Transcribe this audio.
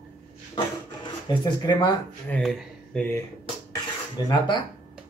Esta es crema de nata.